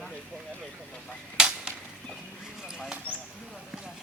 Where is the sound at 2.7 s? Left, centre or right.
Centre.